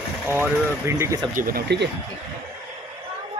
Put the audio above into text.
और भिंडी की सब्ज़ी बनाओ, ठीक है।